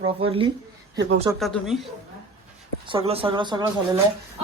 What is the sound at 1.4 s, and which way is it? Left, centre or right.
Speech, centre.